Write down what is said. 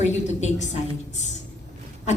You to take sides. At